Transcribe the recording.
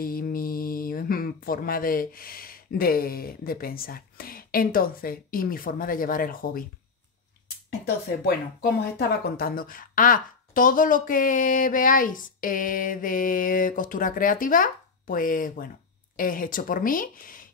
Y mi forma de pensar. Entonces, y mi forma de llevar el hobby. Entonces, bueno, como os estaba contando, todo lo que veáis de costura creativa, pues bueno, es hecho por mí.